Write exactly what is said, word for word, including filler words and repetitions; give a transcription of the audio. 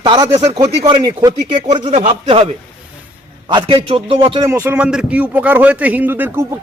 তারা দেশের ক্ষতি করেনি, ক্ষতি কে করেছে সেটা ভাবতে হবে। আজকে এই চোদ্দ বছরে মুসলমানদের কি উপকার হয়েছে, হিন্দুদের কি।